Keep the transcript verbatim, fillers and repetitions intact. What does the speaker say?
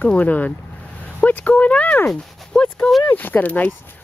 Going on? What's going on? What's going on? She's got a nice